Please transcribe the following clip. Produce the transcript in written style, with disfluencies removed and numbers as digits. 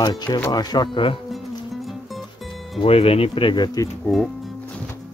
Altceva, așa că voi veni pregătit cu.